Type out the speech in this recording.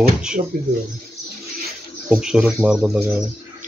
खूबसूरत मार्बल लगा हुआ है।